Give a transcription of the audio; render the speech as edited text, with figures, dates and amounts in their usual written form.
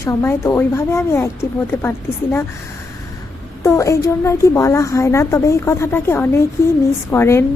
সময়, তো ওইভাবে আমি অ্যাক্টিভ হতে পারতেছি না, তো এই জন্য আর কি বলা হয় না। তবে এই কথাটাকে অনেকেই মিস করেন।